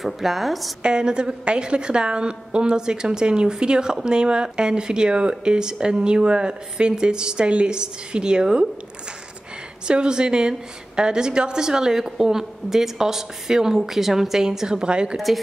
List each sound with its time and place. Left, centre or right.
0.0 s a woman's voice: centre
0.8 s a woman's voice: centre
9.8 s a woman's voice: centre
15.1 s a woman's voice: centre